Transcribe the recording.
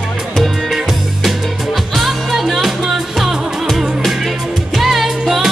I open up my heart.